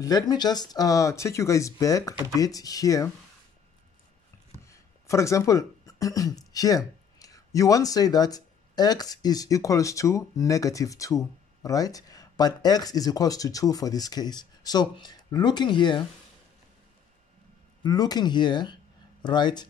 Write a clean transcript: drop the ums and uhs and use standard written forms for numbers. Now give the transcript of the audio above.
Let me just take you guys back a bit here. For example, here, you won't say that x is equals to negative 2, right? But x is equals to 2 for this case. So looking here, right?